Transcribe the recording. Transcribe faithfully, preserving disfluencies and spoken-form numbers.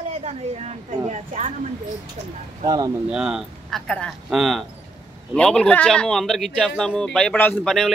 చాలా మంది ఆ. అక్కడ ఆ. లోపలికి వచ్చాము, అందరికి ఇచ్చేస్తున్నాము, భయపడాల్సిన పనేం.